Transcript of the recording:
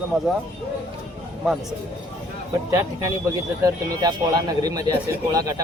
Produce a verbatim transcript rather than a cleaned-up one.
माझा मानस आहे. पण त्या ठिकाणी बघितलं तर तुम्ही त्या कोळा नगरीमध्ये असेल, कोळा गटा.